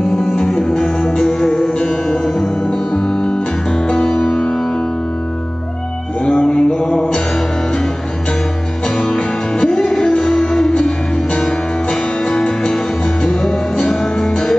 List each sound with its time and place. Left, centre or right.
0.7 s music: left
0.9 s music: centre
2.0 s music: centre
3.2 s music: left
6.2 s mantra: left
9.0 s music: centre
9.6 s music: left